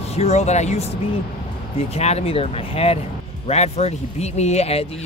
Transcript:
Hero that I used to be, the Academy, they're in my head. Radford, he beat me at,